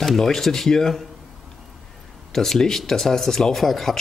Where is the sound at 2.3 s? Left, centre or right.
Centre.